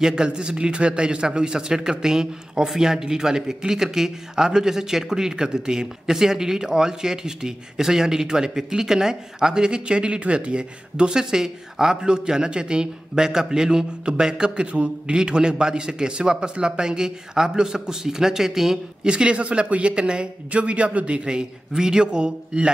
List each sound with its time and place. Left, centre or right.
0.0 s a man's voice: right
14.7 s speech: right
15.1 s a man's voice: right; by 18.8 s centre
19.0 s speech: right
20.5 s a man's voice: right
21.3 s a man's voice: right